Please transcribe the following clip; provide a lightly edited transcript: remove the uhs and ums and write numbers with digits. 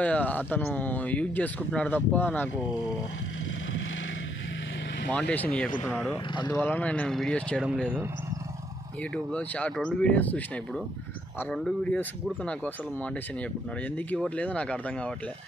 అతను యూజ్ చేసుకుంటున్నాడు తప్ప నాకు మానిటేషన్ ఇవ్వకుంటున్నాడు. అందువలన నేను వీడియోస్ చేయడం లేదు. యూట్యూబ్లో షార్ట్ రెండు వీడియోస్ చూసిన ఇప్పుడు ఆ రెండు వీడియోస్ కూడా నాకు అసలు మానిటేషన్ ఇవ్వకుంటున్నాడు. ఎందుకు ఇవ్వట్లేదు నాకు అర్థం కావట్లేదు.